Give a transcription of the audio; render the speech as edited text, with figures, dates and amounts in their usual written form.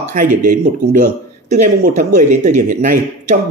Hai điểm đến một cung đường. Từ ngày 1 tháng 10 đến thời điểm hiện nay, trong